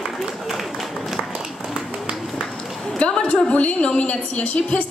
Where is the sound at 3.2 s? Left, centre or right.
Left.